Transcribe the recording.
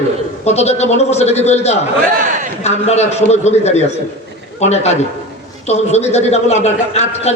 কথা তো একটা মনে পড়ছে, এটা কি কইলি? আমরা এক সময় জমিদারি আছে অনেক আগে, তখন জমিদারিটা বলে আমরা আটকা।